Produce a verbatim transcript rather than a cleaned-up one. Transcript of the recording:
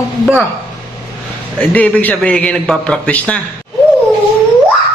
Ba? Hindi ibig sabihin kayo nagpa-practice na.